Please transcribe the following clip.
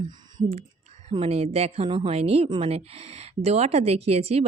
মানে দেখানো হয়নি, মানে দেওয়াটা দেখিয়েছি।